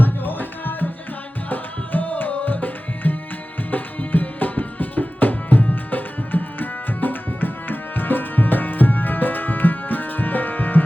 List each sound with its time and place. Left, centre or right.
0.0 s music: left
1.5 s tabla: left
3.7 s music: left